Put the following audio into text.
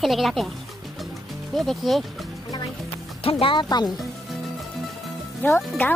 लेके जाते हैं। ये देखिए ठंडा पानी जो गांव।